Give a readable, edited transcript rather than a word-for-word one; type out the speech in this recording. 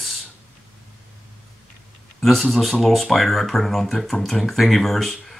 This is just a little spider I printed on from Thingiverse.